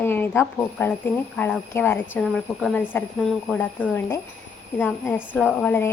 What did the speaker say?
ഞാനിതാ പൂക്കളത്തിന് കളമൊക്കെ വരച്ചു. നമ്മൾ പൂക്കള മത്സരത്തിനൊന്നും കൂടാത്തത് കൊണ്ട് ഇതാ സ്ലോ വളരെ.